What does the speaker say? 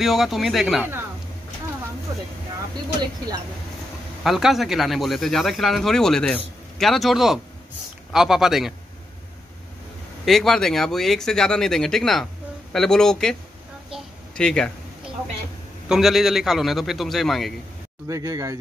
होगा तुम ही देखना। ना। हाँ, हमको देखते हैं, आप ही बोले खिला दो। हल्का सा खिलाने बोले थे, ज़्यादा खिलाने थोड़ी बोले थे। क्या ना छोड़ दो अब, आओ पापा देंगे, एक बार देंगे, अब एक से ज़्यादा नहीं देंगे, ठीक ना? पहले बोलो ओके। ओके। ठीक है, ओके। तुम जल्दी जल्दी खा लो, नहीं तो फिर तुमसे ही मांगेगी। तो देखिए गाइस।